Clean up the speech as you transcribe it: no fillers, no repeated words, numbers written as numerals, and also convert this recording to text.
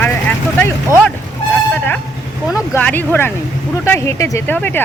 আর এতটাই অড রাস্তাটা, কোনো গাড়ি ঘোড়া নেই, পুরোটা হেঁটে যেতে হবে। এটা।